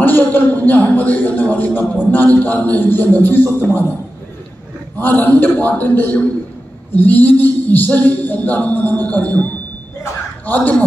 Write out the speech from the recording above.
മാളിയക്കൽ കുഞ്ഞഹമ്മദ് എന്ന് പറയുന്ന പൊന്നാനിക്കാരൻ എഴുതിയ നഫീസത്ത് മാല. ആ രണ്ട് പാട്ടിന്റെയും രീതി ഇശലി എന്താണെന്ന് നിങ്ങൾക്കറിയും. ആദ്യം.